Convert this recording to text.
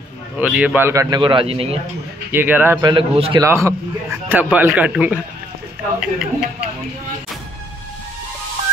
और ये बाल काटने को राजी नहीं है, ये कह रहा है पहले घूस खिलाओ तब बाल काटूंगा।